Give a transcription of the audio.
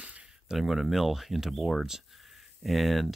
that I'm going to mill into boards. And